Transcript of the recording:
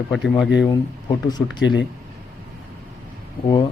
पाठीमागे येऊन फोटोशूट केले व.